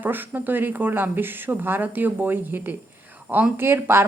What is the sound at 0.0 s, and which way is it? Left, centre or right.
A woman's voice, right.